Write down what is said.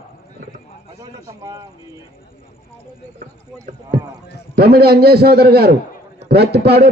తొమ్మిది అంజయ్య సోదరు గారు ప్రత్తిపాడు.